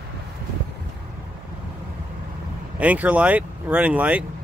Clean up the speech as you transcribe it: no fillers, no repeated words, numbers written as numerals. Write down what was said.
Anchor light, running light.